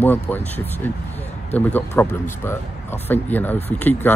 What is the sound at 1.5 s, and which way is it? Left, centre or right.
Speech, centre.